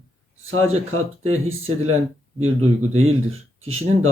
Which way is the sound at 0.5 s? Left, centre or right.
Right.